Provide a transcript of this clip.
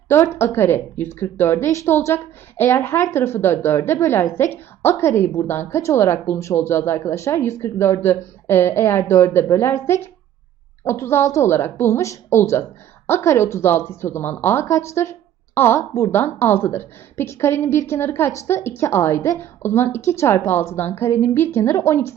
4a kare 144'e eşit olacak. Eğer her tarafı da 4'e bölersek a kareyi buradan kaç olarak bulmuş olacağız arkadaşlar? 144'ü eğer 4'e bölersek 36 olarak bulmuş olacağız. A kare 36 ise o zaman a kaçtır? A buradan 6'dır. Peki karenin bir kenarı kaçtı? 2a idi. O zaman 2 çarpı 6'dan karenin bir kenarı 12.